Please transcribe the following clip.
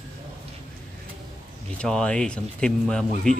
Để cho ấy thêm mùi vị.